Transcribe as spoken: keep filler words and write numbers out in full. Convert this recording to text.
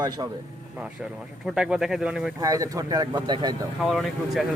বয়স হবে। মাশাআল্লাহ মাশাআল্লাহ। ঠোঁটটা একবার দেখাই দিল অনেক ভাই। হ্যাঁ, এই যে ঠোঁটটা একবার দেখাই দাও। খাওয়ার অনেক রুচি আসলে।